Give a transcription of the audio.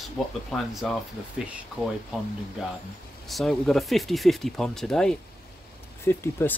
What the plans are for the fish, koi, pond and garden. So we've got a 50-50 pond today. 50%